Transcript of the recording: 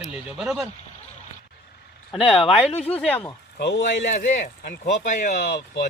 લેજો, બરોબર? અને વાયેલું શું છે આમાં? ઘઉં આયલા છે અને ખોપાઈ.